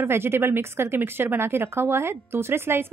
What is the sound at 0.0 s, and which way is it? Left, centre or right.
Speech, right.